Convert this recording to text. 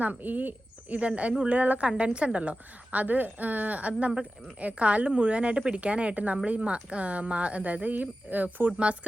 ഈ ഇത് അതിന്റെ ഉള്ളിലുള്ള കണ്ടൻസ് ഉണ്ടല്ലോ, അത് നമ്മുടെ കാലിൽ മുഴുവനായിട്ട് പിടിക്കാനായിട്ട് നമ്മൾ ഈ അതായത് ഈ ഫുഡ് മാസ്ക്.